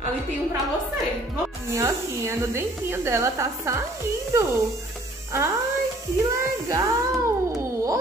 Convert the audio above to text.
Ali tem um pra você. A minhoquinha no dentinho dela tá saindo. Ai, que legal!